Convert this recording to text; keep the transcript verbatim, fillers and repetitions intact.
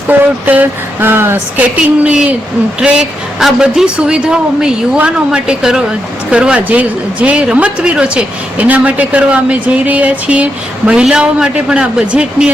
Court, સ્કેટિંગની track, આ બધી સુવિધાઓ અમે યુવાનો માટે કરવા જે જે રમતવીરો છે એના માટે કરવા અમે જઈ રહ્યા છીએ. મહિલાઓ માટે પણ આ બજેટની.